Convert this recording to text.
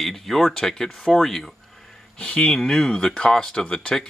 Your ticket for you. He knew the cost of the ticket.